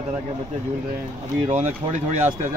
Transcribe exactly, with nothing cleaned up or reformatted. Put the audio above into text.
तरह के बच्चे झूल रहे हैं। अभी रौनक थोड़ी थोड़ी आस्ते आस्ते।